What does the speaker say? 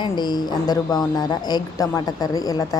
అండి, అందరూ బాగున్నారా? ఎగ్ టమాటా కర్రీ ఎలా తయారు.